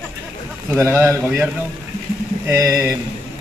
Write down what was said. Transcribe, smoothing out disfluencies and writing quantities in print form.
Subdelegada del Gobierno.